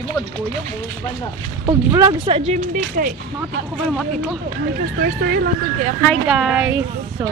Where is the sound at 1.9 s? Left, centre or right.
Centre.